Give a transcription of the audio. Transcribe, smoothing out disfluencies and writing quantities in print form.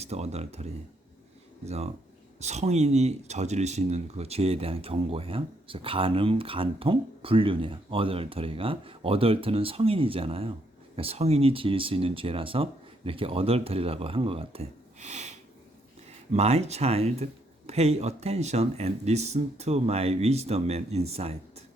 Adultery. 그래서 성인이 저지를 수 있는 그 죄에 대한 경고예요. 그래서 간음, 간통, 불륜이야. Adultery가 adult는 성인이잖아요. 그러니까 성인이 지을 수 있는 죄라서 이렇게 adultery라고 한 것 같아. My child, pay attention and listen to my wisdom and insight.